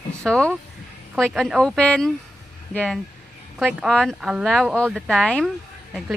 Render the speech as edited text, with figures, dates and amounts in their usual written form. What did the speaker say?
So, click on open, then click on allow all the time, then click.